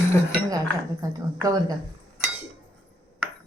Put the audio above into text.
ಆಟ ಅದಕ್ಕೆ ಒಂದು ಕವರ್ಗೆ.